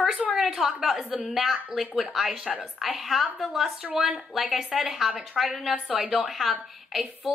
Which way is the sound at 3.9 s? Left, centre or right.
Centre.